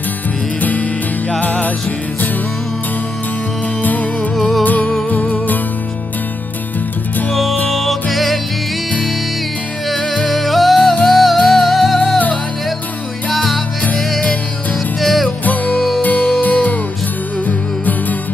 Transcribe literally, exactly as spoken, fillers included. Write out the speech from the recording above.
Verei a Jesus. Como Ele é, oh, oh, aleluia, verei o teu rosto.